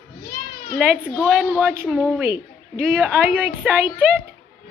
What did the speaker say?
Yes. Let's go and watch movie. Are you excited?